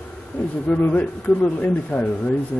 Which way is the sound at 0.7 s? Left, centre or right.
Left.